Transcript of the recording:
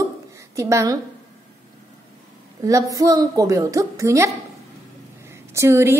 Thì bằng lập phương của biểu thức thứ nhất trừ đi.